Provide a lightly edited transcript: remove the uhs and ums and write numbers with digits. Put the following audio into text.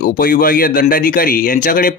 उपविभागीय दंडाधिकारी यांच्याकडे.